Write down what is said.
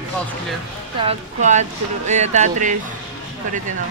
Qual escolher? Está 4, está 3, 49.